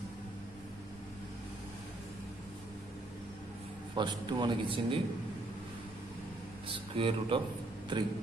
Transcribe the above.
First మనకి ఇచ్చింది square root of 3.